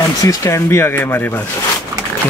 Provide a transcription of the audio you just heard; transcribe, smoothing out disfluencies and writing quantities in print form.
MC stand भी आ गए हमारे पास।